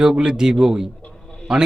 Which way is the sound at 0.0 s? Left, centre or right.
Centre.